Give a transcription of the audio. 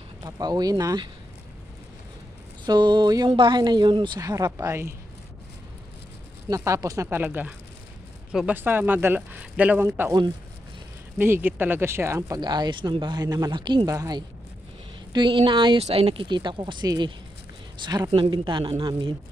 Papauwi na. So, yung bahay na yun sa harap ay natapos na talaga. So, basta 2 taon mahigit talaga siya ang pag-ayos ng bahay na malaking bahay. Tuwing inaayos ay nakikita ko kasi sa harap ng bintana namin.